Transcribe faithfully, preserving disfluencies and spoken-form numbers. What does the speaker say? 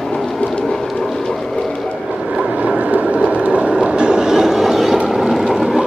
(no speech)